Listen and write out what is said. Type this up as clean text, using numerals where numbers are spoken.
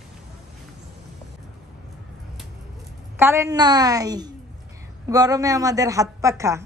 Current নাই, গরমে আমাদের হাত পাখা।